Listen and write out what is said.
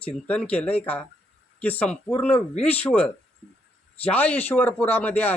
चिंतन केलंय का की संपूर्ण विश्व ज्या ईश्वरपुरामध्ये आहे.